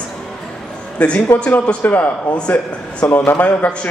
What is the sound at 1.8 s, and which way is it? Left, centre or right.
A man's voice, left.